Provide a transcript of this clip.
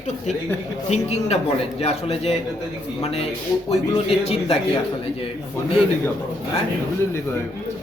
একটু থিঙ্কিংটা বলেন যে আসলে যে মানে ওইগুলো নিয়ে চিন্তা কি আসলে যে ওগুলো লিখা। হ্যাঁ? ওগুলো লেখা।